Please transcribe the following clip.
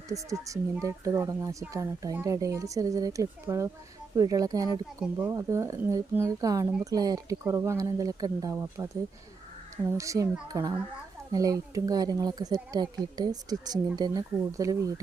സ്റ്റിച്ചിങ്ങിന്റെ ഇട്ട് തുടങ്ങാൻ വെച്ചിട്ടാണ് കേട്ടോ. അതിന്റെ ഇടയിൽ ചെറിയ ചെറിയ ക്ലിപ്പുകൾ വീഡിയോകളൊക്കെ ഞാൻ എടുക്കുമ്പോൾ അത് നിങ്ങൾക്ക് കാണുമ്പോൾ ക്ലാരിറ്റി കുറവ് അങ്ങനെ എന്തെങ്കിലുമൊക്കെ ഉണ്ടാവും. അപ്പോൾ അത് നിങ്ങൾ ക്ഷമിക്കണം. ഞാൻ ലൈറ്റും കാര്യങ്ങളൊക്കെ സെറ്റാക്കിയിട്ട് സ്റ്റിച്ചിങ്ങിന്റെ തന്നെ കൂടുതൽ വീഡിയോ.